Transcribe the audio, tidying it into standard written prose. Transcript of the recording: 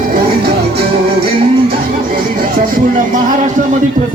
संपूर्ण महाराष्ट्रामध्ये.